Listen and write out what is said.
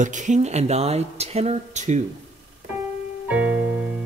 The King and I, Tenor 2.